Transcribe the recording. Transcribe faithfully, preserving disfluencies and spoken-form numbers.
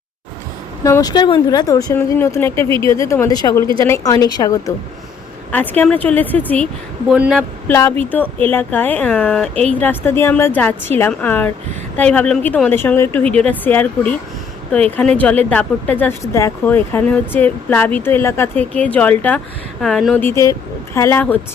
নমস্কার বন্ধুরা, তোরসা নদীর নতুন একটা ভিডিওতে তোমাদের সকলকে জানাই অনেক স্বাগত। আজকে আমরা চলে এসেছি বন্যা প্লাবিত এলাকায়। এই রাস্তা দিয়ে আমরা যাচ্ছিলাম, আর তাই ভাবলাম কি তোমাদের সঙ্গে একটু ভিডিওটা শেয়ার করি। তো এখানে জলের দাপটটা জাস্ট দেখো, এখানে হচ্ছে প্লাবিত এলাকা থেকে জলটা নদীতে ফেলা হচ্ছে।